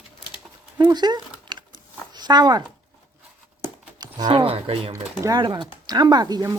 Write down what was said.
શું છે? સાવર. ઝાડવા કઈ અમે. ઝાડવા, આંબા કહીએ.